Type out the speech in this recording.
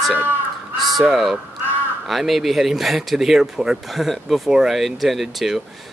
Said. So I may be heading back to the airport before I intended to.